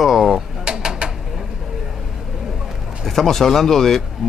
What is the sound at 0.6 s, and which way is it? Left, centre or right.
Bird, right.